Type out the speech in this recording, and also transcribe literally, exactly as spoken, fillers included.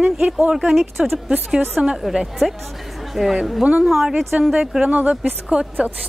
İlk organik çocuk bisküvisini ürettik. Bunun haricinde granola, bisküvi.